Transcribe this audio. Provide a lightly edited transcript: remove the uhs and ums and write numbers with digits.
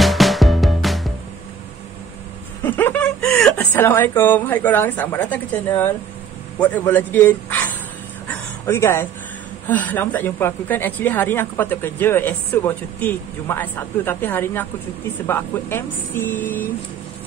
Assalamualaikum. Hai korang, selamat datang ke channel Whatever Lajidin. Okay guys, lama tak jumpa aku kan. Actually hari ni aku patut kerja, esok baru cuti, Jumaat Sabtu. Tapi hari ni aku cuti sebab aku MC.